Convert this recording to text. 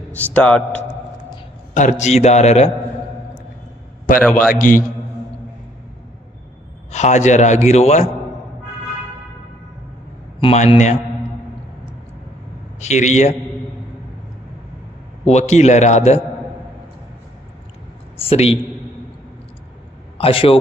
Start. ಅರ್ಜಿದಾರರ ಪರವಾಗಿ ಹಾಜರಾಗಿರುವ ಮಾನ್ಯ ಹಿರಿಯ ವಕೀಲರಾದ ಶ್ರೀ ಅಶೋಕ್.